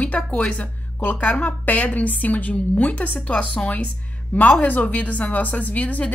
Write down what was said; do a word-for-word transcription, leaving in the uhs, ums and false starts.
Muita coisa, colocar uma pedra em cima de muitas situações mal resolvidas nas nossas vidas e